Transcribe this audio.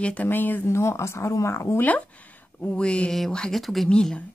يتميز ان هو اسعاره معقولة وحاجاته جميلة.